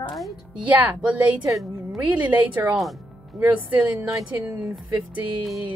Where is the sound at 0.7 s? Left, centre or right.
Centre.